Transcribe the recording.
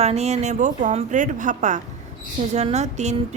বানিয়ে নেব পমফ্রেট ভাপা। সেজন্য 3।